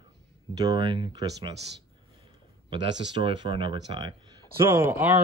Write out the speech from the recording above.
during Christmas. But that's a story for another time. So, our